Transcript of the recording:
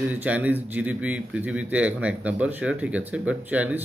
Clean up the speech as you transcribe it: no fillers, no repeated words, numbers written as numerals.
Chinese GDP পৃথিবীতে এখন এক নম্বর, সেটা ঠিক আছে, বাট চাইনিজ।